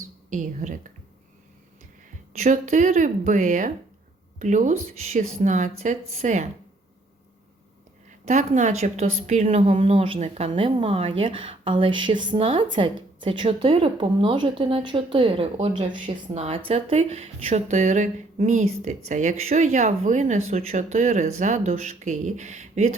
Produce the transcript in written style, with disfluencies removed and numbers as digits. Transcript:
Y. 4b плюс 16c. Так, начебто спільного множника немає, але 16 – це 4 помножити на 4. Отже, в 16 4 міститься. Якщо я винесу 4 за дужки, від